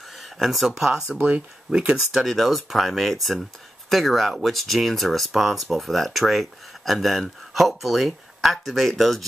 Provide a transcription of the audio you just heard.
And so possibly we could study those primates and figure out which genes are responsible for that trait, and then hopefully activate those